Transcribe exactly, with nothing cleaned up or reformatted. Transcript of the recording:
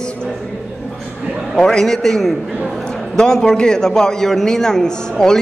Or anything, don't forget about your ninangs. All.